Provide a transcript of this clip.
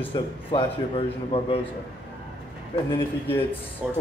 Just a flashier version of Barboza. And then if he gets